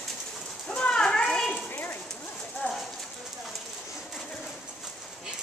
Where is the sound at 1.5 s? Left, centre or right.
Left.